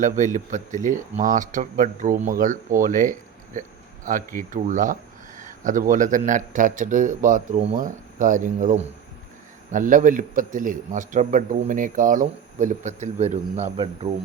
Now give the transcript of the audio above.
വലുപ്പത്തിൽ മാസ്റ്റർ ബെഡ്റൂമുകൾ പോലെ ആക്കിയിട്ടുള്ള, അതുപോലെ തന്നെ അറ്റാച്ച്ഡ് ബാത്റൂം കാര്യങ്ങളും നല്ല വലുപ്പത്തിൽ മാസ്റ്റർ ബെഡ്റൂമിനേക്കാളും വലുപ്പത്തിൽ വരുന്ന ബെഡ്റൂം.